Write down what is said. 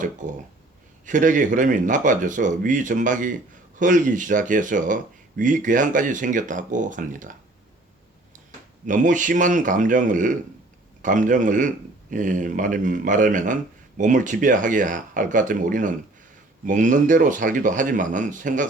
졌고 혈액의 흐름이 나빠져서 위 점막이 헐기 시작해서 위궤양까지 생겼다고 합니다. 너무 심한 감정을 말하면은 몸을 지배하게 할 것 같으면 우리는 먹는 대로 살기도 하지만은 생각.